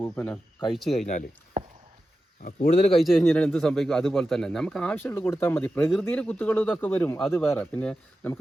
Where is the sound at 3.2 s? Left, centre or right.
Centre.